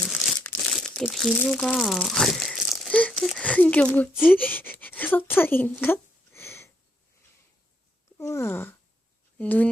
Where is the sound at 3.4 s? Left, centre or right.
Left.